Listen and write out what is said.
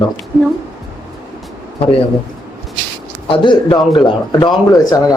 No. അറിയാമോ? അത് ഡോങ്കിളാണ്. Dongle വെച്ചാണ്.